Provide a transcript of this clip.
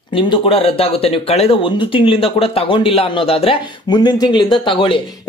ನಿಮ್ದು ಕೂಡ ರದ್ದಾಗುತ್ತೆ. ನೀವು ಕಳೆದ ಒಂದು ತಿಂಗಳಿಂದ ಕೂಡ ತಗೊಂಡಿಲ್ಲ ಅನ್ನೋದಾದ್ರೆ ಮುಂದಿನ ತಿಂಗಳಿಂದ ತಗೊಳ್ಳಿ.